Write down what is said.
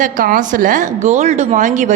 காசில் கோல்டு வாங்கி.